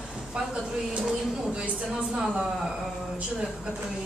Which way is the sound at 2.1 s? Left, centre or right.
Centre.